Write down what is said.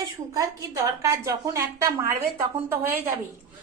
শুকার কি দরকার, যখন একটা মারবে তখন তো হয়ে যাবে।